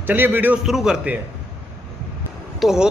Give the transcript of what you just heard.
चलिए वीडियो शुरू करते हैं। तो।